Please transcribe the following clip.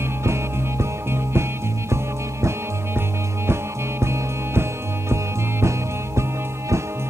(no speech)